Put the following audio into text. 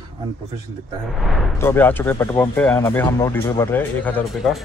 Unprofessional दिखता है। तो अभी आ चुके हैं पेट्रोल पंप पे एंड अभी हम लोग डीजल भर रहे हैं 1000 रुपये का।